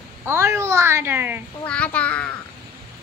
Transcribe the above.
Or water. Water.